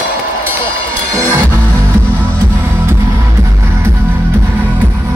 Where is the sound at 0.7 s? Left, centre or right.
Left.